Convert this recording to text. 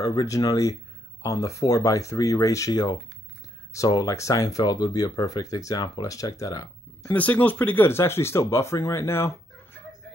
Originally on the 4:3 ratio. So like Seinfeld would be a perfect example. Let's check that out. And the signal's pretty good. It's actually still buffering right now.